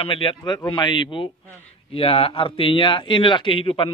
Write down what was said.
Melihat rumah ibu, ya artinya inilah kehidupan.